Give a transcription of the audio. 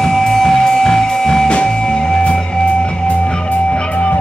(no speech)